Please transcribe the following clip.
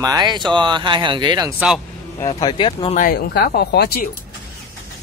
Mái cho hai hàng ghế đằng sau. Thời tiết hôm nay cũng khá khó chịu.